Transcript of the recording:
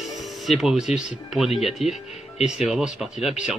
Ses points positifs, ses points négatifs, et c'est vraiment cette partie-là. Puis c'est